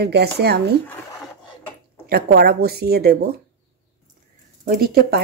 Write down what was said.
গ্যাসে আমি একটা কড়া বসিয়ে দেব। ওইদিকে।